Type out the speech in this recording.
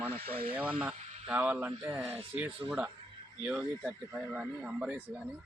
మనకు ఏమన్నా కావాలంటే సీడ్స్ కూడా యోగి 35 కానీ అంబరీష్ కానీ.